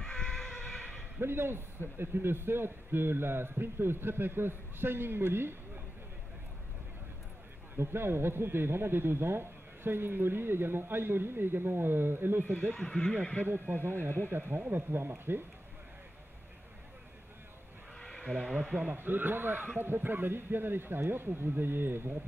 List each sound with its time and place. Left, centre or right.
0.0 s a sound: centre
1.2 s a man's voice: right
7.7 s a man's voice: right
12.7 s speech: centre
13.1 s speech: left
13.7 s a man's voice: right
18.0 s sheep: centre
18.9 s a man's voice: right